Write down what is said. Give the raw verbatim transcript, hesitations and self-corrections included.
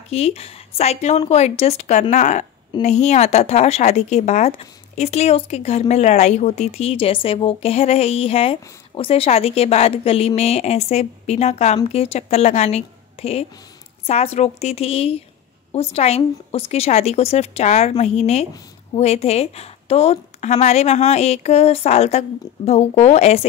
कि साइक्लोन को एडजस्ट करना नहीं आता था शादी के बाद, इसलिए उसके घर में लड़ाई होती थी। जैसे वो कह रही है, उसे शादी के बाद गली में ऐसे बिना काम के चक्कर लगाने थे, सास रोकती थी। उस टाइम उसकी शादी को सिर्फ चार महीने हुए थे, तो हमारे वहाँ एक साल तक बहू को ऐसे।